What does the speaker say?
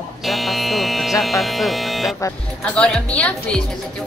Já passou, já passou, já passou. Agora é a minha vez, minha gente. Eu